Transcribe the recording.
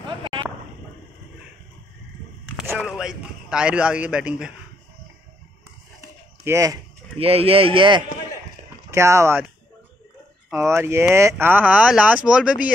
चलो भाई टायर भी आ गई बैटिंग पे। ये क्या बात। और ये हाँ हाँ लास्ट बॉल पे भी।